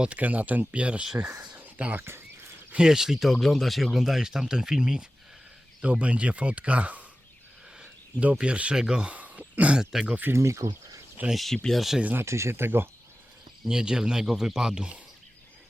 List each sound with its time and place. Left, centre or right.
0.0 s speech: right
1.5 s whispering: right
2.0 s speech: right
2.7 s speech: centre
9.1 s throat clearing: right
9.7 s speech: centre
10.3 s speech: right
11.3 s speech: centre
12.1 s speech: right
13.7 s speech: centre